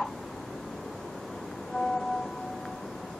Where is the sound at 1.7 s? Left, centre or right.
Centre.